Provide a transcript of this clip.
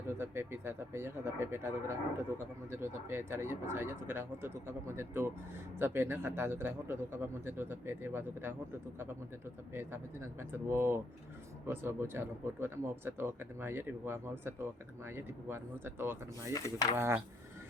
Sabbe pisā sabbe yakkhā sabbe petā sukhitā hontu dukkhā pamuñcantu. Sabbe ācariyupajjhāyā sukhitā hontu dukkhā pamuñcantu. Sabbe nakkhattā sukhitā hontu dukkhā pamuñcantu. Sabbe devā sukhitā hontu dukkhā pamuñcantu. Sabbe sampattīnaṃ samijjhantu vo. บทสวดบูชาหลวงปู่ทวด Namo bodhisatto āgantimāya iti bhagavā. Namo bodhisatto āgantimāya iti bhagavā. Namo bodhisatto āgantimāya iti bhagavā.